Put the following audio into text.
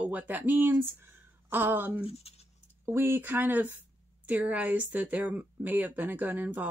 What that means. We kind of theorized that there may have been a gun involved.